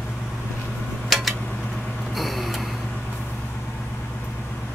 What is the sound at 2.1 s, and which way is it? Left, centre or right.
Vehicle, centre.